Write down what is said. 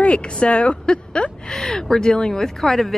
Break, so we're dealing with quite a bit.